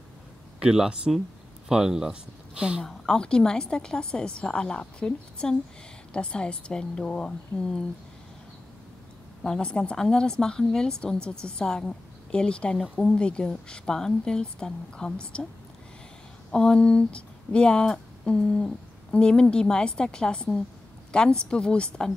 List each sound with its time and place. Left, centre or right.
0.6 s speech: centre
2.8 s speech: centre
9.6 s speech: left
16.5 s speech: centre